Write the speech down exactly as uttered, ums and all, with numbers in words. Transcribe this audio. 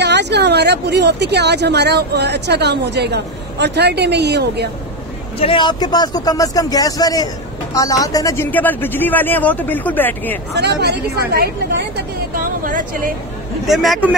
आज का हमारा पूरी होप थी कि आज हमारा अच्छा काम हो जाएगा और थर्ड डे में ये हो गया। चले, आपके पास तो कम से कम गैस वाले हालात है ना, जिनके पास बिजली वाले हैं वो तो बिल्कुल बैठ गए हैं। सर, हमारे के साथ लाइट लगाएं ताकि ये काम हमारा चले। ते मैं।